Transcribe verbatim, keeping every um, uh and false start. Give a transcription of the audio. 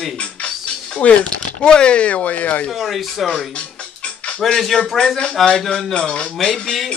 Please. Wait, ой, ой, ой. Sorry, sorry. Where is your present? I don't know. Maybe.